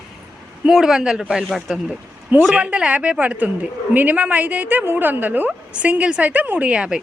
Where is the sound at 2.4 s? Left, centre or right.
Centre.